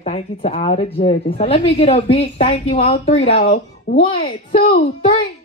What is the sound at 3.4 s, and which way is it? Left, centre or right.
Speech, left.